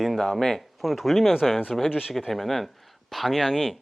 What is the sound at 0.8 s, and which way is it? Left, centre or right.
Speech, centre.